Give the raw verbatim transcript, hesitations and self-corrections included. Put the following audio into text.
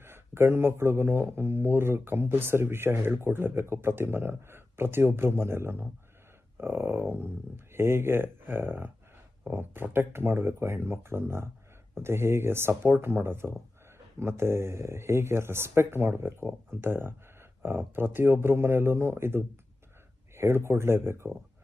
ಗಂಡು ಮಕ್ಳಿಗೂ ಮೂರು ಕಂಪಲ್ಸರಿ ವಿಷಯ ಹೇಳ್ಕೊಡ್ಲೇಬೇಕು ಪ್ರತಿ ಮನೆ ಪ್ರತಿಯೊಬ್ಬರ ಮನೆಯಲ್ಲೂ. ಹೇಗೆ ಪ್ರೊಟೆಕ್ಟ್ ಮಾಡಬೇಕು ಹೆಣ್ಮಕ್ಳನ್ನು, ಮತ್ತು ಹೇಗೆ ಸಪೋರ್ಟ್ ಮಾಡೋದು, ಮತ್ತು ಹೇಗೆ ರೆಸ್ಪೆಕ್ಟ್ ಮಾಡಬೇಕು ಅಂತ ಪ್ರತಿಯೊಬ್ಬರ ಮನೆಯಲ್ಲೂ ಇದು ಹೇಳ್ಕೊಡ್ಲೇಬೇಕು.